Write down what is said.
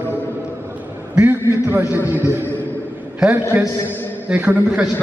Büyük bir trajediydi. Herkes ekonomik açıdan.